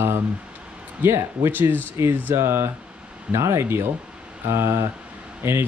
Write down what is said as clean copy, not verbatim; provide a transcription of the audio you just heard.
Yeah, which is not ideal. And it